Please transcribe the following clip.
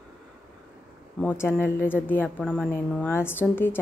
ମୋ ଚ୍ୟାନେଲରେ ଯଦି ଆପଣମାନେ ନୂଆ ଆସିଛନ୍ତି।